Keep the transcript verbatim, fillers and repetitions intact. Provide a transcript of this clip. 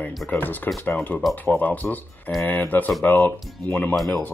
Because this cooks down to about twelve ounces, and that's about one of my meals.